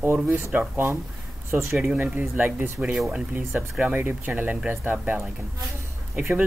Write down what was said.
orvis.com. So stay tuned and please like this video and please subscribe my YouTube channel and press the bell icon. If you will